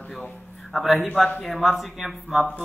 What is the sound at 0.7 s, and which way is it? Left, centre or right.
A man's voice, centre.